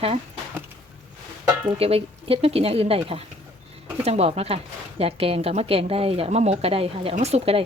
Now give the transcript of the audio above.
คะ ปูเก็บไว้เฮ็ดมากินอย่างอื่นได้ค่ะ คือจังบอกเนาะค่ะอยากแกงก็มาแกงได้อยากเอามาหมกก็ได้ค่ะอยากเอามาซุปก็ได้